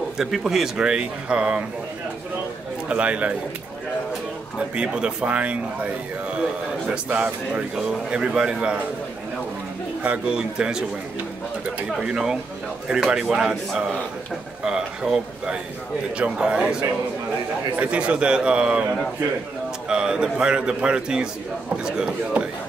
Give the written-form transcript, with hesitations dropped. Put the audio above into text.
The people here is great. I like the people, the fine, like the staff is very good. Everybody have good intention with the people. Everybody wanna help like the young guys. So I think so that the pirate thing is good. Like.